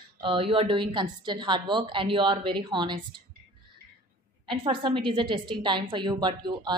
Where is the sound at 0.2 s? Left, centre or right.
Centre.